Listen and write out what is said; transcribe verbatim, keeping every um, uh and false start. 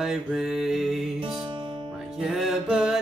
Raise my